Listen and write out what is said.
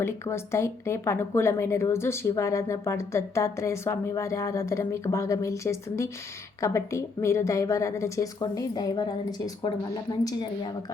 కొలిక్కి వస్తాయి. రేపు అనుకూలమైన రోజు. శివారాధన పాటు దత్తాత్రేయ స్వామి వారి ఆరాధన మీకు బాగా మేలు చేస్తుంది. కాబట్టి మీరు దైవారాధన చేసుకోండి. దైవారాధన చేసుకోవడం వల్ల మంచి జరిగే అవకాశం.